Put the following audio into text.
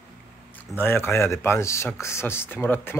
なんやかんやで晩酌させてもらって。